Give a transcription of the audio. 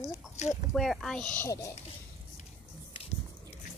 Look where I hid it.